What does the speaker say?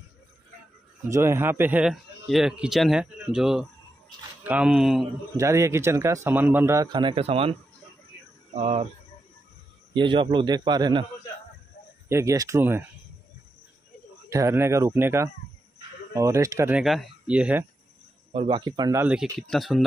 जो यहाँ पे है ये किचन है, जो काम जारी है, किचन का सामान बन रहा है, खाने का सामान। और ये जो आप लोग देख पा रहे हैं ना, ये गेस्ट रूम है, ठहरने का, रुकने का और रेस्ट करने का ये है। और बाकी पंडाल देखिए कितना सुंदर।